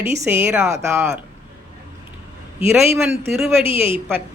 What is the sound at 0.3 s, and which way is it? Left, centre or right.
Speech, centre.